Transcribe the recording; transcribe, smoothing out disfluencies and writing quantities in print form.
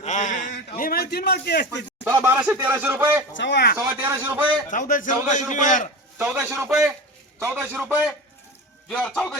मी माहिती ना की असते. चला, 1200, 1300 रुपये. सव्वा. 1325 रुपये. 1400 1400 रुपये, 1400 रुपये, 1400 रुपये, 14.